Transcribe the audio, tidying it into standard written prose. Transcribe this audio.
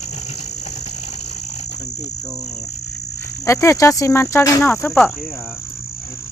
Ê, thế cho xi măng cho lên nó chứ bộ.